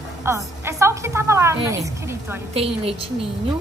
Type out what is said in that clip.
Ó, é só o que tava lá escrito, olha. Tem leite ninho.